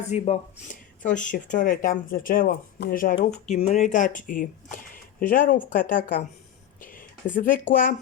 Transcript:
Bo coś się wczoraj tam zaczęło żarówki mrygać i żarówka taka zwykła.